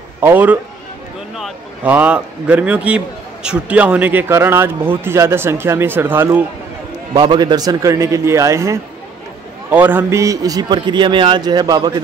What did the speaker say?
और गर्मियों की छुट्टियां होने के कारण आज बहुत ही ज़्यादा संख्या में श्रद्धालु बाबा के दर्शन करने के लिए आए हैं और हम भी इसी प्रक्रिया में आज जो है बाबा के।